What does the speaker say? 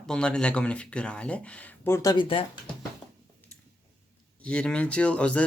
Bunların Lego minifigür hali. Burada bir de 20. yıl özel.